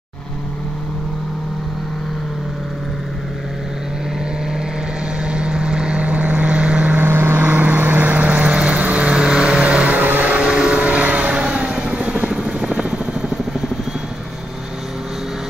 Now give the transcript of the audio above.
(no speech)